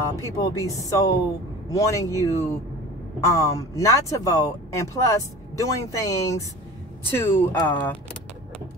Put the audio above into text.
People be so wanting you not to vote, and plus doing things to